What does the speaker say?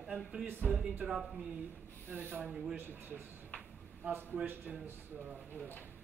And please interrupt me anytime you wish. It's just ask questions, whatever.